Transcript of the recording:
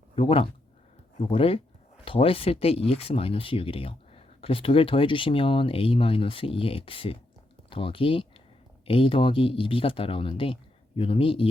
요거랑 요거를 더했을 때 2x-6이래요. 그래서 두 개를 더해주시면 a-2의 x 더하기 a 더하기 2b가 따라오는데 요놈이.